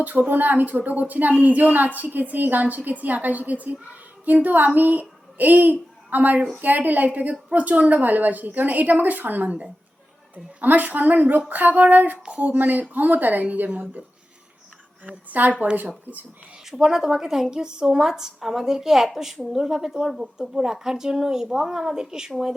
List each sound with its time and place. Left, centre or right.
0.0 s a woman's voice: right
16.6 s a woman's voice: centre